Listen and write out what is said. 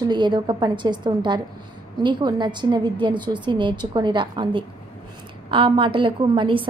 ఏదో ఒక పని చేస్తూ ఉంటారు. నీకు నచ్చిన విద్యను చూసి నేర్చుకొనిరా అంది. ఆ మాటలకు మనీ.